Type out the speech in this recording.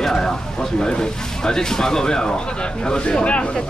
来啊，我随来你买，来这100个买来无？还阁一个。